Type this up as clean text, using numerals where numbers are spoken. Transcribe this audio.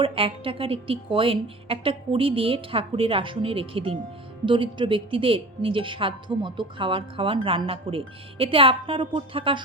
1 টাকার একটি কয়েন একটা কড়ি দিয়ে ঠাকুরের আসনে রেখে দিন। দরিদ্র ব্যক্তিদের নিজের সাধ্য মতো খাওয়ার খাওয়ান রান্না করে, এতে আপনার ওপর থাকা।